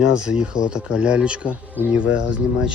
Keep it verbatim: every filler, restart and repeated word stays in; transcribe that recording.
Заїхала така лялечка Унівега з Німеччини.